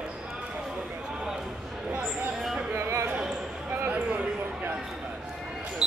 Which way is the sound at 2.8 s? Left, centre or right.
Right.